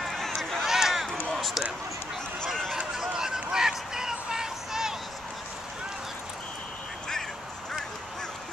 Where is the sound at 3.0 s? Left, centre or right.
Centre.